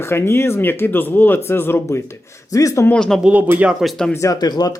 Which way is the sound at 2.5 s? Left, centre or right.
Left.